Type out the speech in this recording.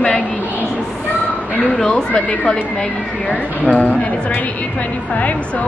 Maggi. This is noodles, but they call it Maggi here. And it's already 8:25, so